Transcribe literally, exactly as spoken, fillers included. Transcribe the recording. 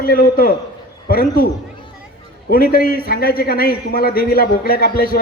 होतं, परंतु कोणीतरी सांगायचे का नाही, तुम्हाला देवीला बोकड्या कापल्याशिवाय.